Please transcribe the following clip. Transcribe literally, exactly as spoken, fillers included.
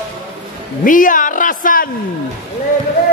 Mia Rasan.